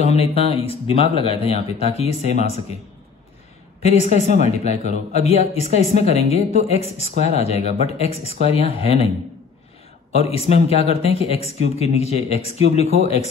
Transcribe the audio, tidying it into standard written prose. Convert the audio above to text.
तो हमने इतना दिमाग लगाया था यहाँ पे ताकि ये सेम आ सके। फिर इसका इसमें मल्टीप्लाई करो। अब ये इसका इसमें करेंगे तो एक्स स्क्वायर आ जाएगा, but x square यहाँ है नहीं। और इसमें हम क्या करते हैं कि एक्स क्यूब के नीचे एक्स क्यूब लिखो, एक्स।